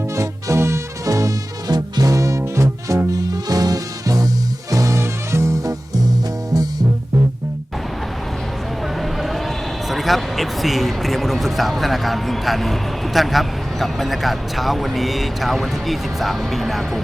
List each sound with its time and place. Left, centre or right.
0.2 s music: right
4.7 s music: right
9.0 s a sound: centre
9.9 s a man's voice: centre